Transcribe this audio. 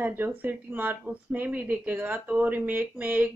जो city mart उसमें भी दिखेगा। तो रीमेक में एक।